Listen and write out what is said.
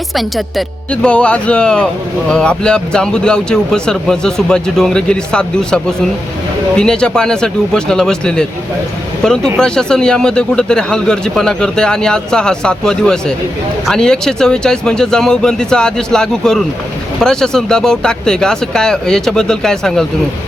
75. अजित भाऊ, आज आपल्या जांबूत गावचे उपसरपंच सुभाषजी डोंगरे गेली 7 दिवसापासून पिण्याच्या पाण्यासाठी उपोषणाला बसलेले आहेत, परंतु प्रशासन यामध्ये कुठेतरी हलगर्जीपणा करते आणि आजचा हा 7वा दिवस आहे आणि 144 म्हणजे जमावबंदीचा आदेश लागू करून प्रशासन दबाव टाकतंय का, असं काय, याच्याबद्दल काय सांगाल तुम्ही?